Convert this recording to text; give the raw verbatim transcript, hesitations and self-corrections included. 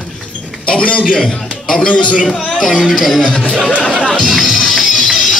अपने को क्या है, अपने को सिर्फ पानी निकालना है।